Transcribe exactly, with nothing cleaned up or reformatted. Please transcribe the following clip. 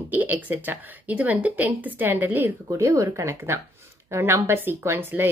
Etcetera. இது வந்து tenth ஸ்டாண்டர்ட்ல இருக்கக்கூடிய ஒரு கணக்கு தான், நம்பர் சீக்வன்ஸ்ல.